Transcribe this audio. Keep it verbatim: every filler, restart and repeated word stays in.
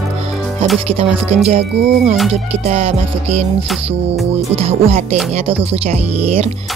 Habis kita masukin jagung, lanjut kita masukin susu U H T-nya atau susu cair.